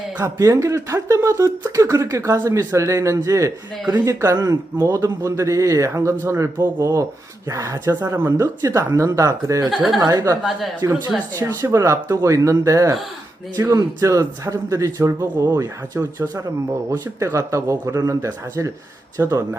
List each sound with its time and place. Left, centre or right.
0.2 s a man's voice: right
9.6 s speech: centre
10.0 s a man's voice: right